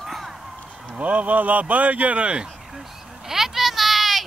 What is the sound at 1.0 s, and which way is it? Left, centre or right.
Speech, right.